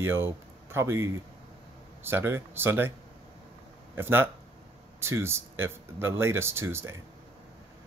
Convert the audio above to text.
Probably Saturday, Sunday. If not, Tuesday, if the latest Tuesday.